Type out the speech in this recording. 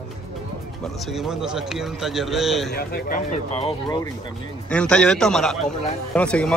Bueno, seguimos entonces aquí en el taller de... Ya hace camper para off-roading también. En el taller de Tamaraco. Bueno, seguimos.